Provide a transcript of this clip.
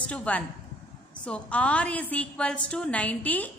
To 1. So R is equals to 90.